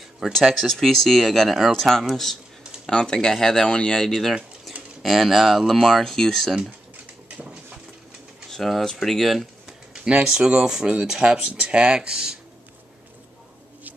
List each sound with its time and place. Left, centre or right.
0.2 s speech: centre
7.2 s a sound: right
8.5 s speech: centre
10.0 s speech: centre